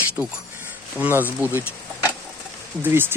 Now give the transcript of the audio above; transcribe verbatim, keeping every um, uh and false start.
Штук у нас будуть двісті.